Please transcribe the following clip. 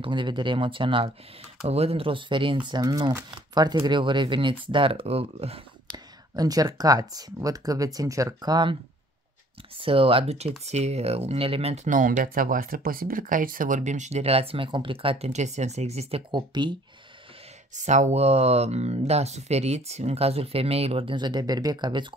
Punct de vedere emoțional. Vă văd într-o suferință, nu, foarte greu vă reveniți, dar încercați. Văd că veți încerca să aduceți un element nou în viața voastră. Posibil că aici să vorbim și de relații mai complicate, în ce sens să existe copii sau, da, suferiți, în cazul femeilor din zodia Berbec, aveți.